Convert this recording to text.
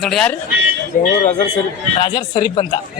ನೋಡಿ, ಯಾರು? ಬೆಂಗಳೂರು ರಾಜರ್ ಸರಿ. ರಾಜರ್ ಶರೀಫ್ ಅಂತ.